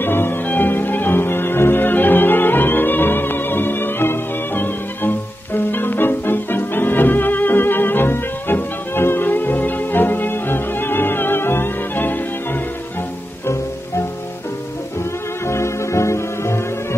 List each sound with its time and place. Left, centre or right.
0.0 s music: left
15.4 s music: left